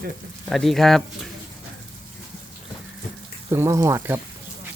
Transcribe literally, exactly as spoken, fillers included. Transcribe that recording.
สวัสดีครับ เพิ่งมาหอดครับ